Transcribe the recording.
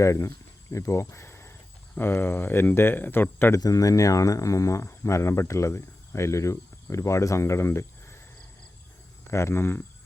ആയിരുന്നു. ഇപ്പോൾ എന്റെ തൊട്ടടുത്ത് നിന്ന് തന്നെയാണ് അമ്മമ്മ മരണപ്പെട്ടുള്ളത്. അതിലൊരു ഒരുപാട് സങ്കടമുണ്ട്. കാരണം.